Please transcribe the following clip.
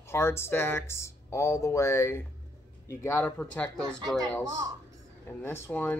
Hardstacks all the way. You gotta protect those grails. And this one